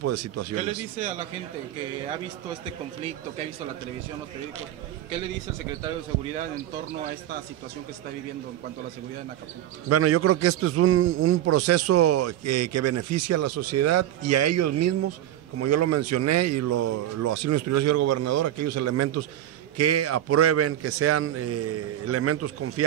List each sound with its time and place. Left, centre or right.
0.0 s a man's voice: right
9.8 s a man's voice: right